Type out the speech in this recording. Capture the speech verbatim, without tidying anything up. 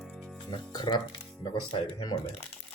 นะครับ แล้วก็ใส่ไปให้หมดเลย